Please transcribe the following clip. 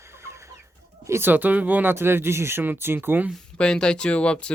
I co, to by było na tyle w dzisiejszym odcinku. Pamiętajcie o łapce.